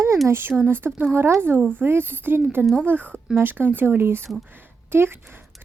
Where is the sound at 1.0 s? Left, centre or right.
Right.